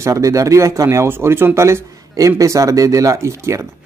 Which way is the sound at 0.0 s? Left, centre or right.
Right.